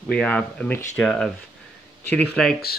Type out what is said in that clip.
We have a mixture of chili flakes,